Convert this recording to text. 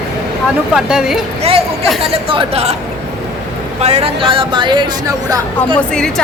అను పడ్డది. తోట పడడం కాదబ్బా, ఏడ్చినా కూడా. అమ్మో సిరి.